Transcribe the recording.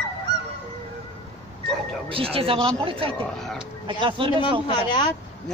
Příště zavolám policajty. Ať vás Nemám hádat.